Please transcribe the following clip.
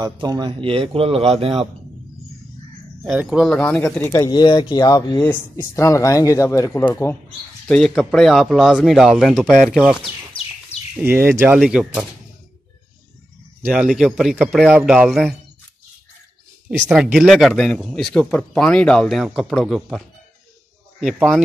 आता हूँ मैं। ये एयर कूलर लगा दें आप। एयर कूलर लगाने का तरीका ये है कि आप ये इस तरह लगाएंगे जब एयर कूलर को, तो ये कपड़े आप लाजमी डाल दें दोपहर के वक्त। ये जाली के ऊपर ही कपड़े आप डाल दें, इस तरह गिल्ले कर दें इनको, इसके ऊपर पानी डाल दें आप कपड़ों के ऊपर। ये पानी।